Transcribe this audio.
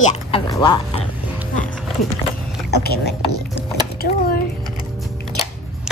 Yeah, I have my wallet. I don't know. Okay, let me open the door.